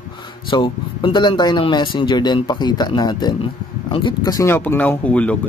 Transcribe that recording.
So, punta lang tayo ng Messenger, then pakita natin. Ang cute kasi niya pag nahuhulog.